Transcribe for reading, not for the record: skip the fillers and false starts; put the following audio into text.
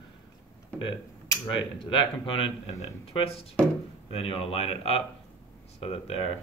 Fit right into that component and then twist. And then you want to line it up so that they're